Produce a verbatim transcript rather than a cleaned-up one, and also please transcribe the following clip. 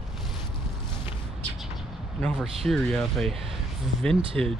And over here you have a vintage.